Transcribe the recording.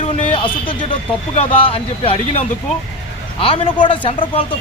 అశుద్ధం చేయడం తప్పు కదా అని చెప్పి అడిగినందుకు ఆమెను కూడా సెంటర్ కాల్తో.